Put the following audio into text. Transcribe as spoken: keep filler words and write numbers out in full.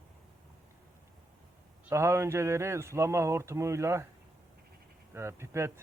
Daha önceleri sulama hortumuyla e, pipet.